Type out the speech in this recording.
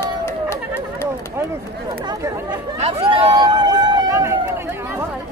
갑시다.